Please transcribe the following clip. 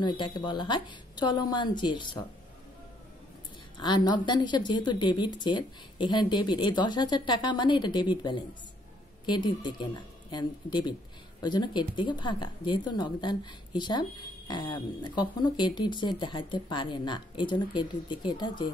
এটাকে বলা হয় চলমান জের ছক। আর নগদান হিসাব যেহেতু ডেবিট জের, এখানে ডেবিট, এই 10,000 টাকা মানে এটা debit balance, credit দিকে না, ডেবিট, ওই জন্য ক্রেডিট দিকে ফাঁকা। যেহেতু নগদান হিসাব কখনো ক্রেডিট জের দেখাতে পারে না, এই জন্য ক্রেডিট দিকে এটা যে।